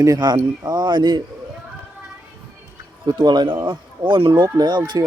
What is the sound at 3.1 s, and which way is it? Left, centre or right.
Speech, right.